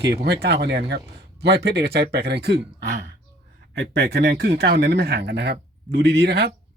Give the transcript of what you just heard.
เค ผมให้9คะแนนครับผมให้เพชรเอกชัย8คะแนนครึ่ง ไอ้8คะแนนครึ่ง9คะแนนนี่ไม่ห่างกันนะครับ ดูดีๆนะครับ